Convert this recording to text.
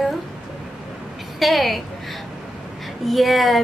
Hey. Yeah,